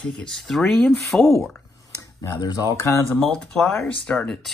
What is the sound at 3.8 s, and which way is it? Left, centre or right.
Speech, centre.